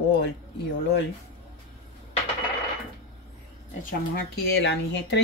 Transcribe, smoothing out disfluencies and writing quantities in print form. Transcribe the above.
Y olor. Echamos aquí el anís estrellado.